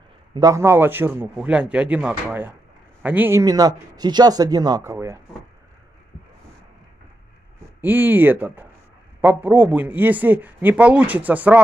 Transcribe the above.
Догнала чернуху. Гляньте, одинаковая. Они именно сейчас одинаковые. И этот. Попробуем. Если не получится, сразу.